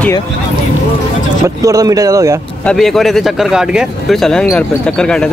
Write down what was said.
है बस थोड़ा सा मीठा ज़्यादा हो गया। अभी एक और ऐसे चक्कर काट के फिर चलेंगे घर पे। चक्कर काटे।